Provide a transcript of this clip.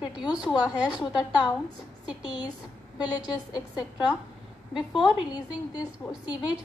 Produce हुआ है through the towns, cities, villages etcetera. Before releasing this sewage.